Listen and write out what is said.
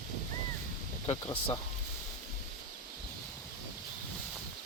Яка краса.